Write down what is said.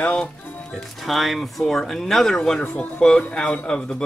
It's time for another wonderful quote out of the book.